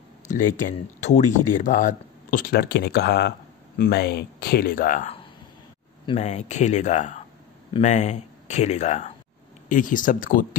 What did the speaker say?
लेकिन थोड़ी ही देर बाद उस लड़के ने कहा, मैं खेलेगा, मैं खेलेगा, मैं खेलेगा। एक ही शब्द को।